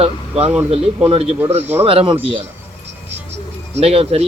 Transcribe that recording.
வாங்கணும்னு சொல்லி ஃபோன் அடிச்சு போட்டு இருக்கணும். அரை மணி இன்றைக்கு. சரி.